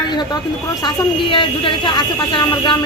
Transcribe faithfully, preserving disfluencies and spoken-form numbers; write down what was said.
হতো, কিন্তু প্রশাসন গিয়ে জুটে গেছে। আশেপাশে আমার গ্রামে।